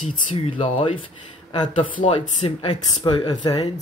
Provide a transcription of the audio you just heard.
2 live at the FlightSimExpo event.